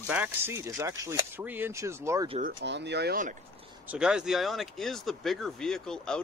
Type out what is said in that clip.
Back seat is actually 3 inches larger on the Ioniq. So guys, the Ioniq is the bigger vehicle out